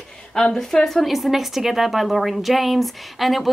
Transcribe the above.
The first one is The Next Together by Lauren James, and it was